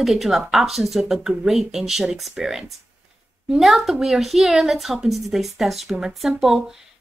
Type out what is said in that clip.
Get your love options to have a great InShot experience. Now that we are here, let's hop into today's steps. Pretty much simple.